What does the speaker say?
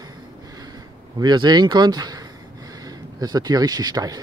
Und wie ihr sehen könnt, ist das hier richtig steil.